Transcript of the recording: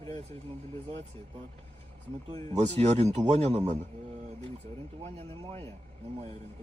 Ухиляється від мобілізації, так. З метою У вас є орієнтування на мене? Дивіться, орієнтування немає. Немає орієнтування.